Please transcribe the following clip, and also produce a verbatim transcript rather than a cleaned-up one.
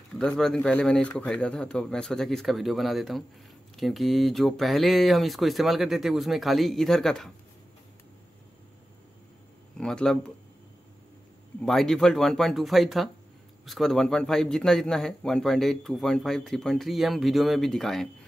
दस बारह दिन पहले मैंने इसको ख़रीदा था, तो मैं सोचा कि इसका वीडियो बना देता हूँ, क्योंकि जो पहले हम इसको इस्तेमाल करते थे उसमें खाली इधर का था, मतलब by default one point two five था, उसके बाद one point five जितना जितना है one point eight, two point five, three point three, ये हम वीडियो में भी दिखाए हैं।